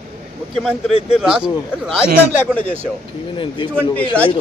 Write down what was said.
ముఖ్యమంత్రి అయితే రాజధాని లేకుండా చేసావు. ఇటువంటి.